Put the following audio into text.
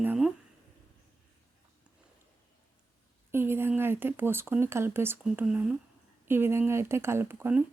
ఈ విధంగా అయితే పోసుకొని కలిపేసుకుంటున్నాను. ఈ విధంగా అయితే కలుపుకొని.